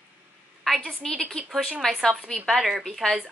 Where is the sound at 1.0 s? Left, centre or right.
Centre.